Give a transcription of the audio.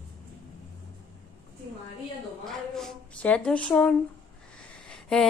Τη Μαρία, τον Μάριο. Χέντερσον.